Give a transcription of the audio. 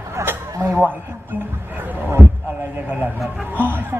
ไม่ไหวจริง โอ้อะไรจะขนาดนั้น ๆโอ้ย